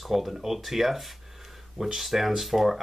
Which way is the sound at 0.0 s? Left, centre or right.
Centre.